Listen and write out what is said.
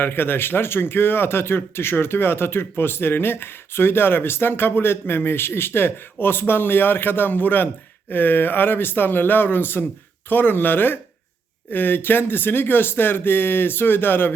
Arkadaşlar. Çünkü Atatürk tişörtü ve Atatürk posterini Suudi Arabistan kabul etmemiş. İşte Osmanlı'yı arkadan vuran Arabistanlı Lawrence'ın torunları kendisini gösterdi Suudi Arabistan.